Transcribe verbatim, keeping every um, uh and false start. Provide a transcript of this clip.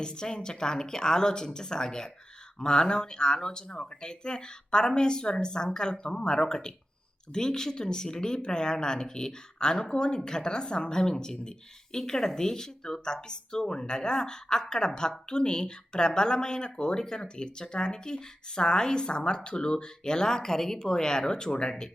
నిశ్చయించటానికి ఆలోచించసాగారు. మానవుని ఆలోచన ఒకటైతే పరమేశ్వరుని సంకల్పం మరొకటి. దీక్షితుని షిరిడీ ప్రయాణానికి అనుకోని ఘటన సంభవించింది. ఇక్కడ దీక్షితు తపిస్తూ ఉండగా అక్కడ భక్తుని ప్రబలమైన కోరికను తీర్చటానికి సాయి సమర్థులు ఎలా కరిగిపోయారో చూడండి.